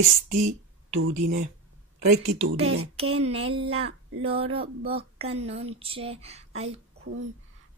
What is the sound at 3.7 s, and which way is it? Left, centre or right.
Speech, centre.